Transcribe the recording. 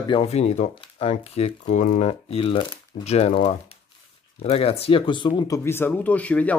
Abbiamo finito anche con il Genoa. Ragazzi, io a questo punto vi saluto, ci vediamo.